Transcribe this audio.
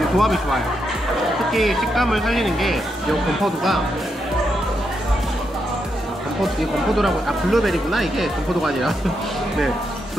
조합이 좋아요. 특히 식감을 살리는 게 이 건포도가, 이 건포도라고, 아, 블루베리구나. 이게 건포도가 아니라. 네.